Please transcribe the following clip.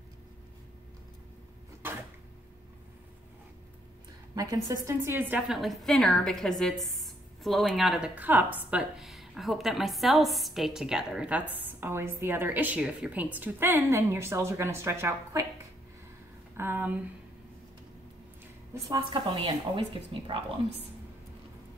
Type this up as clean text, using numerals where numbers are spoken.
My consistency is definitely thinner because it's flowing out of the cups, but I hope that my cells stay together. That's always the other issue. If your paint's too thin, then your cells are going to stretch out quick. This last cup on the end always gives me problems.